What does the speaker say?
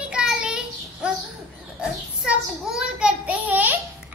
निकाले, सब गोल करते हैं।